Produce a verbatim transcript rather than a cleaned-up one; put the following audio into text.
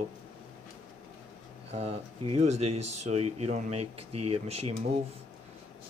Uh, you use these so you, you don't make the machine move.